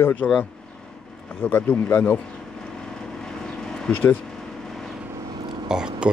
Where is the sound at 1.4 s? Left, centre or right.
Left.